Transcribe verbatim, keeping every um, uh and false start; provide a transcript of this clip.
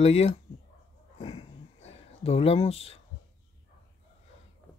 La guía, doblamos.